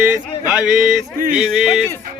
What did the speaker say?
22, 23.